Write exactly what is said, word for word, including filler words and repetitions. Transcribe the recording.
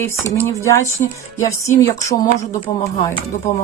Всі мені вдячні. Я всім, якщо можу, допомагаю. Допомагаю.